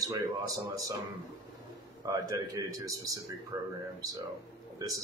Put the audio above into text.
Weight loss unless I'm dedicated to a specific program. So this is